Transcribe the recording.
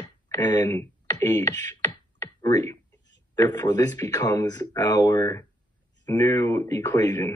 NH3. Therefore, this becomes our new equation.